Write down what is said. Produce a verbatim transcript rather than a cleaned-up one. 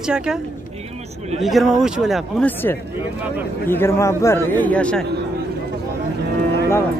Aka? Yigirma uch bo'lyapti. Bunisi? Yigirma bir. Ey, yashang. Lava.